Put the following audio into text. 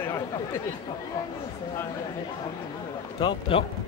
Ja.